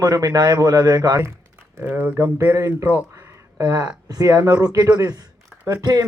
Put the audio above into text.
ഒരു മിന്നായം പോലെ അദ്ദേഹം കാണി. ഗംഭീര intro. See, I am a rookie to this. The team.